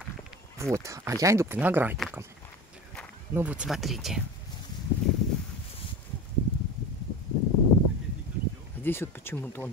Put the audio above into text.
Вот, а я иду к виноградникам. Ну вот, смотрите. Здесь вот почему-то он.